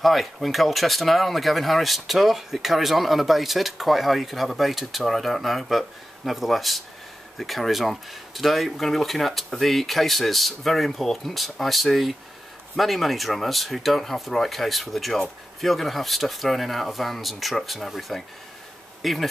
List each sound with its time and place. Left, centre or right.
0.0 s speech: centre